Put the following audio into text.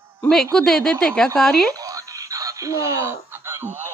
मेरे को दे देते क्या कार ये? No.